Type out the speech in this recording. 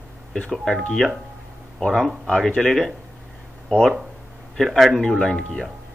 इसको ऐड किया और हम आगे चले गए और फिर add new line किया।